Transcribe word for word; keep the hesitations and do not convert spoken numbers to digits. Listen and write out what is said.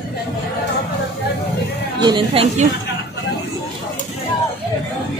ये लें, thank you.